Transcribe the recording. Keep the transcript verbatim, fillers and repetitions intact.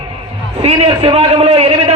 Seniors విభాగంలో ఎనిమిదవ.